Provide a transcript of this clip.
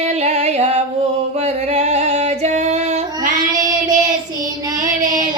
વેલા આવો વરરાજા. વાણે બેસીને.